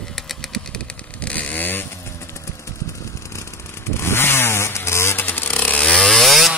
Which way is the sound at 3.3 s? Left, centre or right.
Left.